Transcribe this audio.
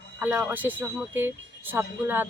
আল্লাহ অশেষ রহমতে সবগুলা।